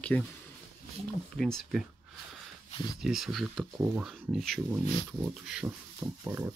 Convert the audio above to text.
Ну, в принципе, здесь уже такого ничего нет. Вот еще там пару.